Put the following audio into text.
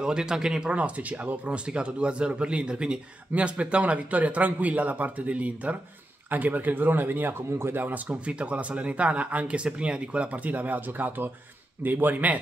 L'avevo detto anche nei pronostici, avevo pronosticato 2-0 per l'Inter, quindi mi aspettavo una vittoria tranquilla da parte dell'Inter, anche perché il Verona veniva comunque da una sconfitta con la Salernitana, anche se prima di quella partita aveva giocato dei buoni match.